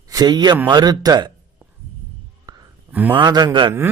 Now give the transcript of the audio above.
செய்ய மறுத்த மாதங்கன்.